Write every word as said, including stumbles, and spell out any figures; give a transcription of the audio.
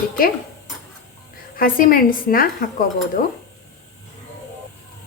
ಇದಕ್ಕೆ ಹಸಿಮೆಣಸನ್ನ ಹಾಕ್ಕೋಬೋದು.